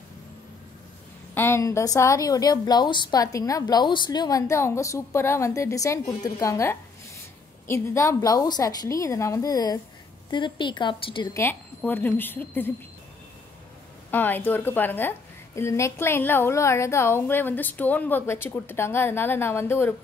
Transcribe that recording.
And சாரியோடைய blouse பார்த்தீங்கன்னா ப்ளவுஸ்லேயும் வந்து அவங்க சூப்பராக வந்து டிசைன் கொடுத்துருக்காங்க. இதுதான் ப்ளவுஸ் ஆக்சுவலி. இதை நான் வந்து திருப்பி காமிச்சிட்டு இருக்கேன், ஒரு நிமிஷம் திருப்பி. இது வரைக்கும் பாருங்கள். இது நெக் லைனில் அவ்வளோ அழகாக அவங்களே வந்து ஸ்டோன் ஒர்க் வச்சு கொடுத்துட்டாங்க. அதனால நான் வந்து ஒரு